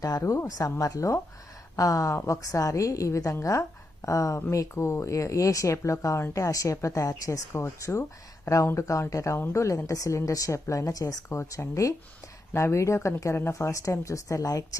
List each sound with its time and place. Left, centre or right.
0.2 s a woman's voice: left
0.4 s a woman's voice: left
11.3 s a woman's voice: left